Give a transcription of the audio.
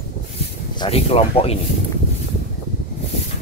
Dari kelompok ini.